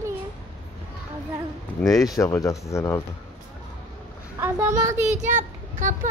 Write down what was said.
Miyim? Adam. Ne iş yapacaksın sen orada? Adama diyeceğim kapı.